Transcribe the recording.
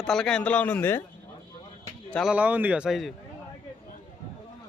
తలకాయ ఎంతలా ఉంది? చాలా లావు ఉంది కదా సైజు.